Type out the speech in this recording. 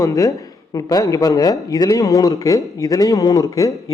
வந்து இப்போ இங்கே பாருங்கள், இதுலேயும் 3 இருக்குது, இதுலேயும் 3 இருக்குது.